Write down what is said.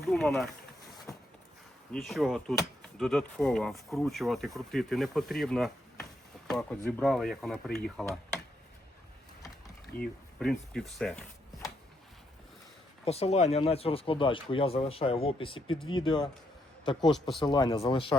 Продумана. Нічого тут додатково вкручувати, крутити не потрібно. Отак от зібрали, як вона приїхала. І, в принципі, все. Посилання на цю розкладачку я залишаю в описі під відео. Також посилання залишаю.